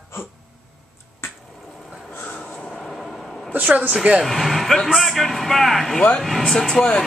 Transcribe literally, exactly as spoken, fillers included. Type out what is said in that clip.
Let's try this again. The dragon's back! What? Since when?